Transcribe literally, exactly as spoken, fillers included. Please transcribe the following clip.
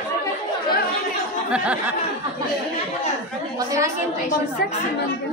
Sexy man.